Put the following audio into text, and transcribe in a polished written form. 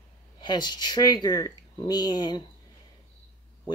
has triggered men.